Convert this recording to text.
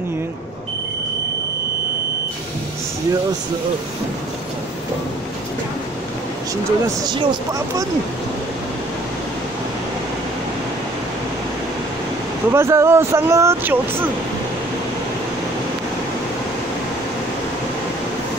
年10月22，新竹站17:58分，左派323229次。